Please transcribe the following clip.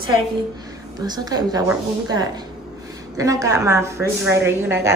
Tacky, but it's okay. We got work what we got. Then I got my refrigerator. You know, I got